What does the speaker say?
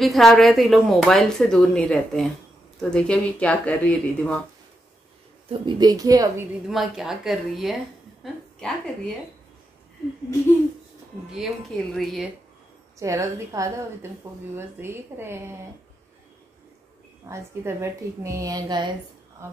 भी ख़राब रहे तो ये लोग मोबाइल से दूर नहीं रहते हैं। तो देखिए अभी क्या कर रही है रिधिमा। तो अभी देखिए अभी रिधिमा क्या कर रही है, क्या कर रही है, गेम खेल रही है। चेहरा तो दिखा दो, अभी तुमको व्यूअर्स देख रहे हैं। आज की तबीयत ठीक नहीं है गाइस।